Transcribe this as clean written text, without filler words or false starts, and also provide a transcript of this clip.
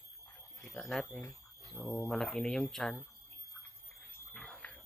Kita natin. So malaki na yung tiyan.